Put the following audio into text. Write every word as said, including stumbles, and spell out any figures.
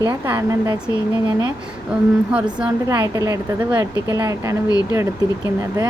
കാരണം എന്താ വെച്ച് കഴിഞ്ഞാൽ ഞാൻ ഹൊറിസോണ്ടലായിട്ടല്ല എടുത്തത്, വെർട്ടിക്കലായിട്ടാണ് വീഡിയോ എടുത്തിരിക്കുന്നത്.